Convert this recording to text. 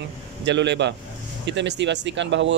jalur lebar. Kita mesti pastikan bahawa